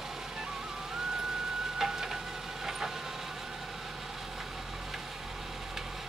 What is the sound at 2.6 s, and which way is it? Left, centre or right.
Vehicle, centre.